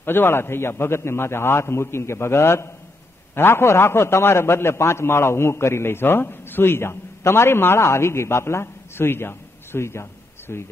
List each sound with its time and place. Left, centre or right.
0.0 s a man's voice: left